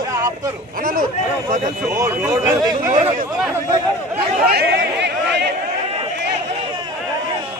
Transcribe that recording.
ఆపుతారు.